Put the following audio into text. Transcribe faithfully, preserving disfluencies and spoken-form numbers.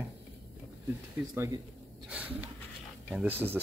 It tastes like it. And this is the